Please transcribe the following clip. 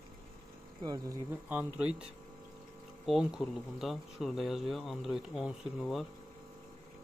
Gördüğünüz gibi Android 10 kurulu bunda. Şurada yazıyor. Android 10 sürümü var.